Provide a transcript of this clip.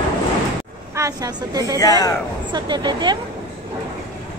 Așa, să te vedem, să te vedem.